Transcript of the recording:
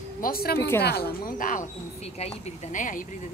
Mostra a mandala, mandala como fica, a híbrida, né? A híbrida.